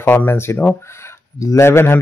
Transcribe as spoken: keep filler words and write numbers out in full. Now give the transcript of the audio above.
Performance, you know, eleven hundred.